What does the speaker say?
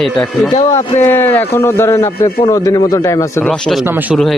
এটা এখনো? এটাও আপনি এখনো ধরেন আপনি 15 দিনের মতো টাইম আছে। রস টস নামা শুরু হয়ে।